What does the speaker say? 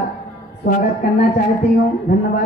स्वागत करना चाहती हूँ। धन्यवाद।